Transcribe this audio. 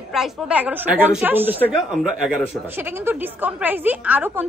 Price পড়বে 1150 টাকা, আমরা 1100 টাকা। সেটা কিন্তু ডিসকাউন্ট প্রাইসই আরো।